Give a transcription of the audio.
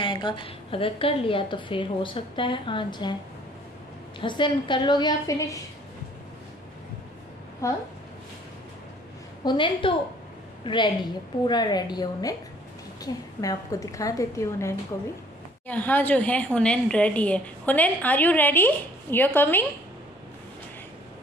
आएगा। अगर कर लिया तो फिर हो सकता है आ जाए। हसन कर लोगे आप फिनिश? हाँ, हुनैन तो रेडी है, पूरा रेडी है हुनैन। ठीक है, मैं आपको दिखा देती हूँ हुनैन को भी। यहाँ जो है हुनैन रेडी है। Hunain, are you ready? You are coming?